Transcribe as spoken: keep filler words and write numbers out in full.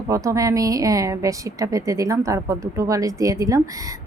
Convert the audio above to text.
প্রথমে আমি বেডশিটটা পেতে দিলাম, তারপর দুটো বালিশ দিয়ে দিলাম।